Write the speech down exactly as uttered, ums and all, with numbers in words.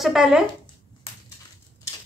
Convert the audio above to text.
सबसे पहले।